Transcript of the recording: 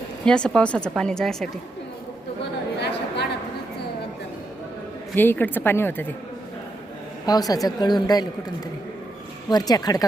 हे असं पावसाचं पाणी जायसाठी. हे इकडचं पाणी होतं, ते पावसाचं गळून राहिलं कुठून तरी वरच्या खडका.